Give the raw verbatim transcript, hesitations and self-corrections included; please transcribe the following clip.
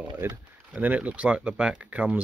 And then it looks like the back comes